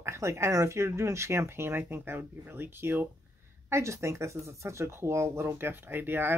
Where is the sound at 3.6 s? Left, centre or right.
Right.